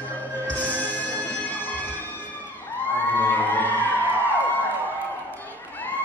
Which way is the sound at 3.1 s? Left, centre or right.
Left.